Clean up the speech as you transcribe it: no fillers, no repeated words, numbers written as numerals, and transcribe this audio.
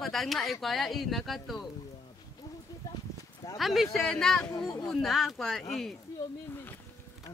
Kwa tanga ekwaya ina kato. Hamishena ku una kwa i.